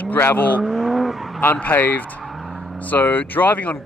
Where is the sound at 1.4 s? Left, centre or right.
Left.